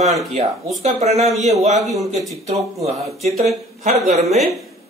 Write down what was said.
किया। उसका परिणाम ये हुआ कि उनके चित्र हर घर में।